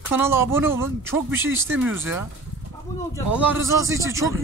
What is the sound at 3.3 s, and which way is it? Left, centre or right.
Speech, centre.